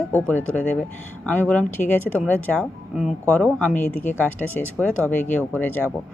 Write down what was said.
ওপরে তুলে দেবে। আমি বললাম ঠিক আছে, তোমরা যাও করো, আমি এদিকে কাজটা শেষ করে তবে গিয়ে ওপরে যাব।